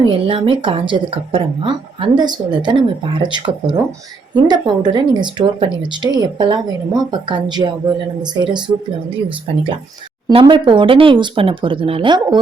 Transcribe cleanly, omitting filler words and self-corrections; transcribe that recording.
எல்லாமே காஞ்சதுக்கப்புறமா அந்த சோளத்தை நம்ம இப்போ அரைச்சிக்க போகிறோம். இந்த பவுடரை நீங்கள் ஸ்டோர் பண்ணி வச்சுட்டு எப்போல்லாம் வேணுமோ அப்போ கஞ்சியாவோ இல்லை நம்ம செய்கிற சூப்பில் வந்து யூஸ் பண்ணிக்கலாம். நம்ம இப்போ உடனே யூஸ் பண்ண போகிறதுனால